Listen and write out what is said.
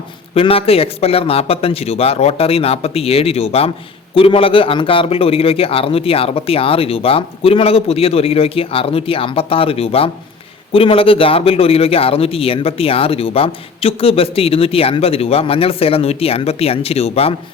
പിണ്ണാക്ക് എക്സ്പെല്ലർ 45 രൂപ, റോട്ടറി 47 രൂപ. കുരുമുളക് അൺഗാർബിൾഡ് ഒരു കിലോയ്ക്ക് 666 രൂപ. കുരുമുളക് പുതിയത് ഒരു കിലോയ്ക്ക് 656 രൂപ. കുരുമുളക് ഗാർബിൾഡ് ഒരു കിലോയ്ക്ക് 686 രൂപ. ചുക്ക് ബെസ്റ്റ് 250 രൂപ. മഞ്ഞൾ സേലം 155 രൂപ.